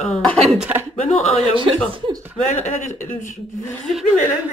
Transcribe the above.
Un hentai. Mais non, un yaoi, enfin, mais elle a des, je sais plus, mais elle a